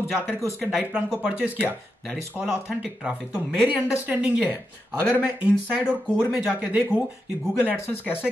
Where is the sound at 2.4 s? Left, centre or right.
Centre.